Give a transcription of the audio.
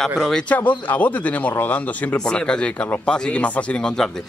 Aprovechá, a vos te tenemos rodando siempre por las calles de Carlos Paz, así que es más fácil encontrarte.